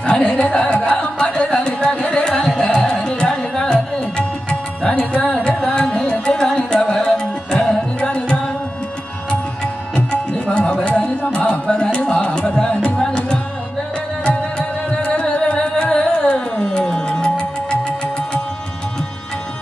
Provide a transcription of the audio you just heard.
Sa ni re sa ga ma re sa ni sa re re sa ni sa ni sa ni sa ni sa ni sa re sa ni re sa ni sa ba sa ni sa ni sa ni pa ma pa sa ni sa ma pa sa ni ma pa sa ni sa ni sa re re re re re re re re re.